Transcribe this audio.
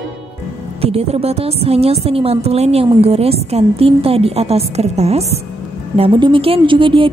Tidak terbatas hanya seniman tulen yang menggoreskan tinta di atas kertas, namun demikian juga dia.